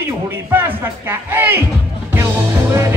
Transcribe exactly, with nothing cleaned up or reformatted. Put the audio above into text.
Juhliin päästäkään ei! Kello tulee.